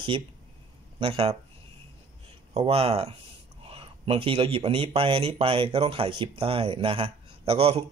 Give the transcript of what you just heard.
คลิป นะครับ เพราะว่า บางทีเราหยิบอันนี้ไปอันนี้ไปก็ต้องถ่ายคลิปได้นะฮะแล้วก็ทุก